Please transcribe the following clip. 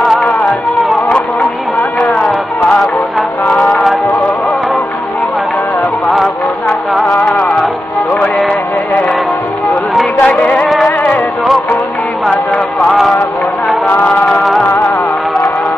रोखुनी मज पाहू नका, रोखुनी मज पाहू नका, डोळे हे जुलमी गडे, रोखुनी मज पाहू नका.